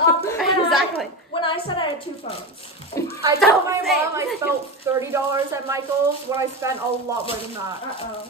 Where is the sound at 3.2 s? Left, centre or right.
Centre.